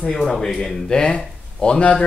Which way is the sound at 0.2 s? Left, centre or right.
Centre.